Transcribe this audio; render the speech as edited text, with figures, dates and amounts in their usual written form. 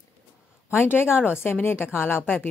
ဝိုင်တွဲကတော့10မိနစ်တခါလောက်ပတ်ပြီး